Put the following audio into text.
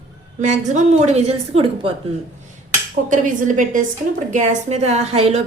Maximum 3 విజిల్స్కి ఉడికిపోతుంది. Cooker whistle పెట్టేసుకుని ఇప్పుడు గ్యాస్ మీద హైలో.